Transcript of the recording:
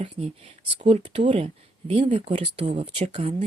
Скульптури він використовував чеканний.